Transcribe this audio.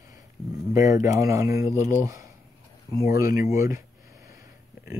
Bear down on it a little more than you would.